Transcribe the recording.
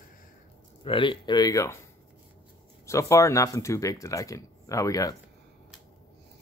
Ready? Here you go. So far, nothing too big that I can. Oh, we got.